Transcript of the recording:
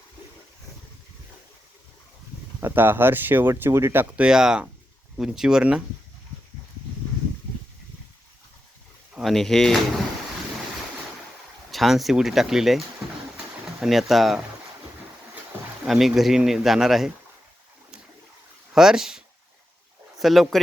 आता हर्ष शेवटची उडी टाकतो या उंचीवरनं आणि हे छानशी उडी टाकलेली आहे. आणि आता आम्ही घरी जाणार आहे. हर्ष, चल लवकर.